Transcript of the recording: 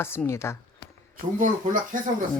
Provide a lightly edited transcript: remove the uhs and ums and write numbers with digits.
같습니다. 좋은 걸로 골라 해서 그렇습니다.